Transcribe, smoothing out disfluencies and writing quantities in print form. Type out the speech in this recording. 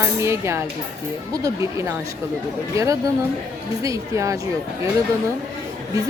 Vermeye geldik diye. Bu da bir inanç kalıbıdır. Yaradan'ın bize ihtiyacı yok. Yaradan'ın bize